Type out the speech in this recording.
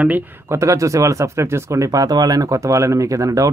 కొత్తగా చూసే వాళ్ళు సబ్స్క్రైబ్ చేసుకోండి. పాత వాళ్ళైనా కొత్త వాళ్ళైనా మీకు ఏదైనా డౌట్.